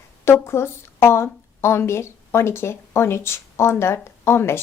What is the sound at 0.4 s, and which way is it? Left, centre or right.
A woman's voice, left.